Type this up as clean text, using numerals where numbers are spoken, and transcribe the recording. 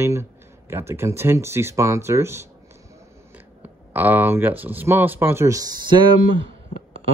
Got the contingency sponsors. We got some small sponsors. Sim.